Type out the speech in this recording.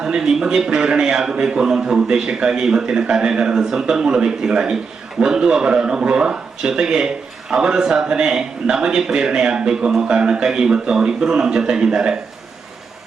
ನಿಮಗೆ ಪ್ರೇರಣೆಯಾಗಬೇಕು ಅನ್ನುವಂಥ ಉದ್ದೇಶಕ್ಕಾಗಿ ಇವತ್ತಿನ ಕಾರ್ಯಾಗಾರದ ಸಂಪನ್ಮೂಲ ವ್ಯಕ್ತಿಗಳಾಗಿ ಒಂದು ಅವರ ಅನುಭವ ಜೊತೆಗೆ ಅವರ ಸಾಧನೆ ನಮಗೆ ಪ್ರೇರಣೆಯಾಗಬೇಕು ಅನ್ನೋ ಕಾರಣಕ್ಕಾಗಿ ಇವತ್ತು ಅವರಿಬ್ಬರು ನಮ್ಮ ಜೊತೆಗಿದ್ದಾರೆ.